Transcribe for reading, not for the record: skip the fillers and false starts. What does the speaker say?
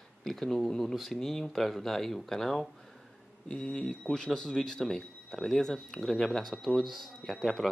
Clica no sininho para ajudar aí o canal e curte nossos vídeos também, tá beleza? Um grande abraço a todos e até a próxima.